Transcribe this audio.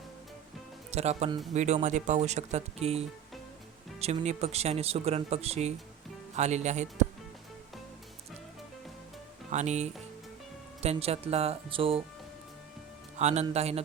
तर आपण व्हिडिओमध्ये पाहू शकतात की चिमणी पक्षी आणि सुगरण पक्षी आलेले आहेत आणि त्यांच्यातला जो आनंद आहे ना.